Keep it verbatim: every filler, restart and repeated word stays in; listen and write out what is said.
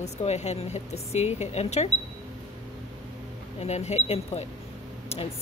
Let's go ahead and hit the C, hit enter, and then hit input. And